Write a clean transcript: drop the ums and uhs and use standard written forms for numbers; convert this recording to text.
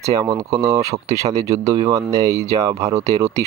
এমন কোনো শক্তিশালী যুদ্ধবিমান নেই যা ভারতের অতি।